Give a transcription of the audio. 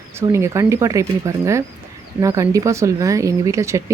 So நீங்கள் கண்டிப்பாக try பண்ணி பாருங்கள். நான் கண்டிப்பாக சொல்வேன், எங்கள் வீட்டில் சட்னி.